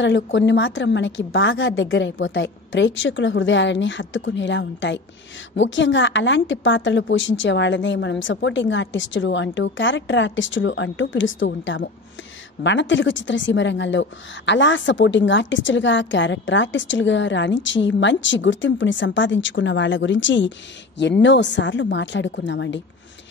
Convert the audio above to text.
పాత్రలు కొన్ని మాత్రం మనకి బాగా దగ్గరైపోతాయి, ప్రేక్షకుల హృదయాలని హత్తుకునేలా ఉంటాయి. ముఖ్యంగా అలాంటి పాత్రలు పోషించే వాళ్ళనే మనం సపోర్టింగ్ ఆర్టిస్టులు అంటూ, క్యారెక్టర్ ఆర్టిస్టులు అంటూ పిలుస్తూ ఉంటాము. మన తెలుగు చిత్రసీమ రంగంలో అలా సపోర్టింగ్ ఆర్టిస్టులుగా, క్యారెక్టర్ ఆర్టిస్టులుగా రాణించి మంచి గుర్తింపుని సంపాదించుకున్న వాళ్ళ గురించి ఎన్నోసార్లు మాట్లాడుకున్నామండి.